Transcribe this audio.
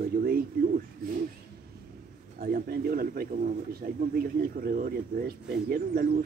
Yo veí luz, luz. Habían prendido la luz, porque como hay bombillos en el corredor, y entonces prendieron la luz.